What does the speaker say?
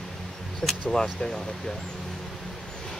Since it's the last day, I'll help you out.